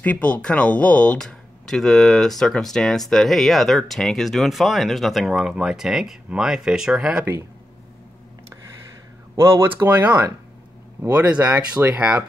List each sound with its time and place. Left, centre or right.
0.0 s speech: centre
5.5 s speech: centre
9.4 s speech: right
9.8 s speech: right